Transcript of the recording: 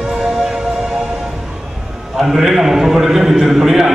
அன்பரே, நாம் ஒப்புக் கொடுக்கும் இத்திருப்பலியை.